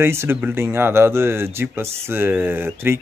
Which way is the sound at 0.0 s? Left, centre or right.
Right.